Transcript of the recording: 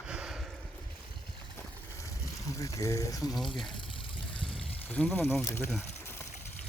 물이 계속 나오게. 그 정도만 넣으면 되거든.